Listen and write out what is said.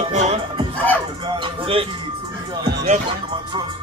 6, 7.